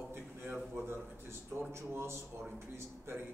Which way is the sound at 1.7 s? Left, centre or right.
Right.